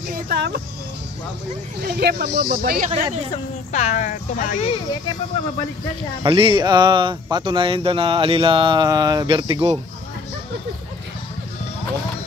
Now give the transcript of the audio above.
Kita mu. E ke pa mu babalik. Kaya bisang pa tumayo. E ke pa mu babalik dan ya. Ali, patunayan da na ali la vertigo.